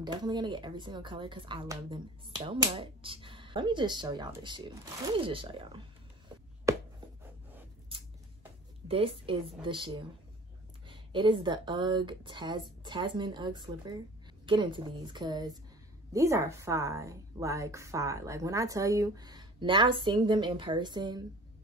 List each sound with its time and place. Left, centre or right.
0.0 s a woman's voice: centre
7.9 s a sound: centre
8.8 s a woman's voice: centre